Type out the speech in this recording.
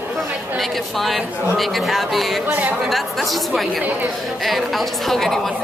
Make it fun, make it happy. And that's just who I am. And I'll just hug anyone.